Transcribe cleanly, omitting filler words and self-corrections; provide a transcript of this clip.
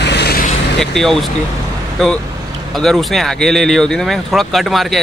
Activa उसकी, तो अगर उसने आगे ले ली होती तो मैं थोड़ा कट मार के।